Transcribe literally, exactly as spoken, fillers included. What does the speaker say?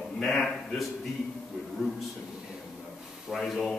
Mat this deep with roots and, and uh, rhizomes.